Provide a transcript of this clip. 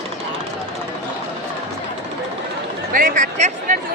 భలే కట్ చేస్తున్నాడు.